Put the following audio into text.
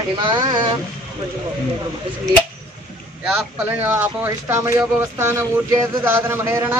అపోహిష్టామయో భవస్థాన ఊర్జేదాదన మహేరణ.